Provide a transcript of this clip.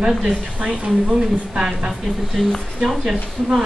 Mode de scrutin au niveau municipal, parce que c'est une discussion qui a souvent